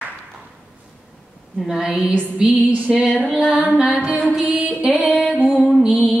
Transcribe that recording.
Nahiz bixer lanak euki egunin.